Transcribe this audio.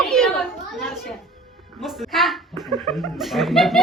मस्त. खा.